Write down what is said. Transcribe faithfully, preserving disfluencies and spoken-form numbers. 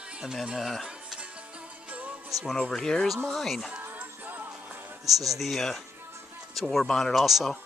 And then uh, this one over here is mine. This is the, uh, it's a Warbonnet also.